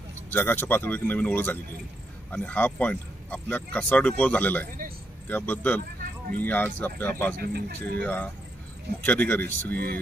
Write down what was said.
जगाच्या पातळीवर एक नवीन ओळख झालेली आहे आणि हा पॉईंट आपल्या कसारा डेपो झालेला आहे. त्याबद्दल मी आज आपल्या पाचगणीचे मुख्याधिकारी श्री.